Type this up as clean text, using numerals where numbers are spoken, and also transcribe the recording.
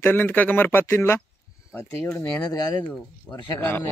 తెలింది కాక మరి పత్తిన్లా? పత్తి చూడు మెహనత్ కాలేదు, వర్షాకాలం.